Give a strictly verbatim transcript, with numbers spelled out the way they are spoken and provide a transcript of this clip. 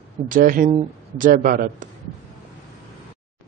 Jai Hind, Jai Bharat.